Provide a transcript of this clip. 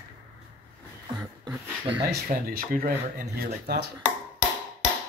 A nice friendly screwdriver in here like that.